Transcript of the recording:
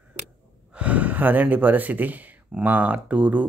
అదండి పరిస్థితి మా టూరు.